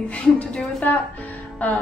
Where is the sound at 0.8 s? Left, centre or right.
Left.